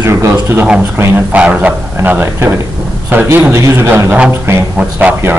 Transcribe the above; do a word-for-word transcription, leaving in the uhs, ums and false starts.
Goes to the home screen and fires up another activity. So even the user going to the home screen would stop here.